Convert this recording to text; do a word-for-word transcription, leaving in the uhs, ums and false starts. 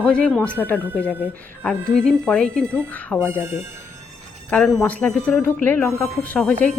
সহজেই মশলাটা ঢুকে যাবে আর দুই দিন পরেই কিন্তু খাওয়া যাবে, কারণ মশলা ভিতরে ঢুকলে লঙ্কা খুব সহজেই।